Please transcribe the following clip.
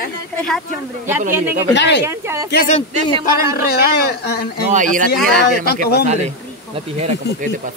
Déjate, hombre. Ya tienen experiencia de ¿Qué sentís estar enredada No, ahí la tijera tenemos que pasarle. La tijera como que te pasó.